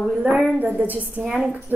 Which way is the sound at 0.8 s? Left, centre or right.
Right.